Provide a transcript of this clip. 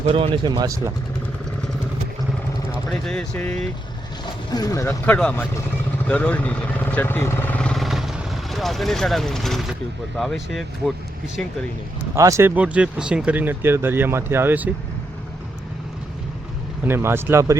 ભરવાની છે માછલા. આપણે જઈએ છીએ રખડવા માટે દરરોજની જેમ ચટ્ટી ઉપર. તો આગળની સાઈડ આવીને જોયું, ચટ્ટી ઉપર તો આવે છે એક બોટ ફિશિંગ કરીને. આ છે બોટ જે ફિશિંગ કરીને અત્યારે દરિયામાંથી આવે છે અને માછલા ભરી.